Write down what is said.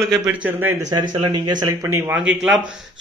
உங்களுக்கு பிடிச்சிருந்தா இந்த சாரீஸ் எல்லாம் நீங்க செலக்ட் பண்ணி வாங்கிக்கலாம்.